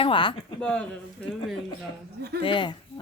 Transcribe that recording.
งหวะ บ่ซื้อเองค่ะ เด้